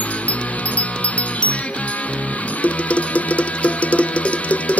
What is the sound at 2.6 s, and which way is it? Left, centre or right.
Music, left.